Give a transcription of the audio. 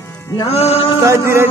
No.